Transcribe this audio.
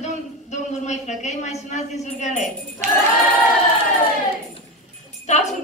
Domnul Măi Flăcăi, mai sunați din Zurgăleni. Stați un